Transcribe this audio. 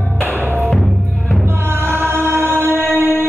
Bye.